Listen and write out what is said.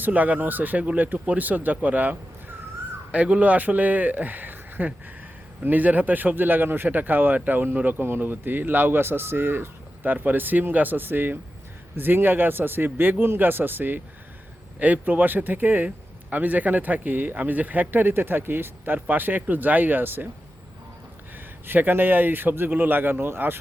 লাগানো আছে, সেগুলো একটু পরিচর্যা করা, এগুলো আসলে নিজের হাতে সবজি লাগানো, সেটা খাওয়া একটা অন্যরকম অনুভূতি। লাউ গাছ আছে, তারপরে সিম গাছ আছে, ঝিঙ্গা গাছ আছে, বেগুন গাছ আছে। এই প্রবাসে থেকে আমি যেখানে থাকি, আমি যে ফ্যাক্টরিতে থাকি, তার পাশে একটু জায়গা আছে, সেখানে এই সবজিগুলো লাগানো।